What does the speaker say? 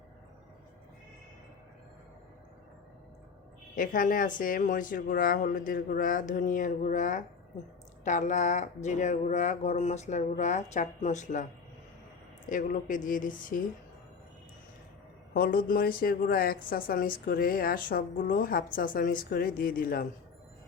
এখানে আছে মরিচের গুঁড়া, হলুদের গুঁড়া, ধনিয়ার গুঁড়া, টালা জিরার গুঁড়া, গরম মশলার গুঁড়া, চাট মশলা, এগুলোকে দিয়ে দিচ্ছি। হলুদ মরিচের গুঁড়া 1 চা চামচ করে আর সবগুলো হাফ চা চামচ করে দিয়ে দিলাম।